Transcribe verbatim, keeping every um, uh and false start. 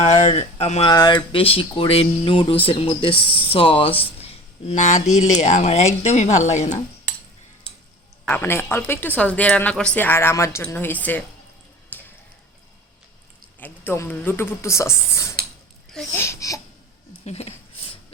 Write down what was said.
আর আমার বেশি করে নুডলসের মধ্যে সস না দিলে আমার একদমই ভাল লাগে না। মানে অল্প একটু সস দিয়ে রান্না করছি, আর আমার জন্য হয়েছে একদম লুটুপুটু সস।